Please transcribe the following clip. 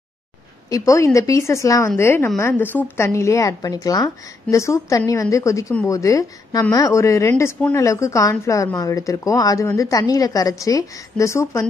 இப்போ இந்த பீசஸ்லாம் வந்து நம்ம இந்த சூப் தண்ணியிலே ஆட் பண்ணிக்கலாம். இந்த சூப் தண்ணி வந்து கொதிக்கும் போது நம்ம ஒரு 2 ஸ்பூன் அளவுக்கு கார்ன்ஃப்ளவர் மாவு எடுத்திருக்கோம். அது வந்து தண்ணியில் கரைச்சி இந்த சூப் வந்து